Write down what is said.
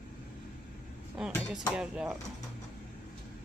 Oh, I guess he got it out.